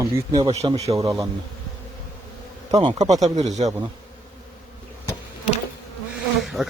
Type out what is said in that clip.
Büyütmeye başlamış yavru alanını. Tamam, kapatabiliriz ya bunu.